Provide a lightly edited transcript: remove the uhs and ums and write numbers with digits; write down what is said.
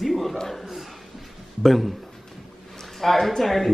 Boom. All right, return.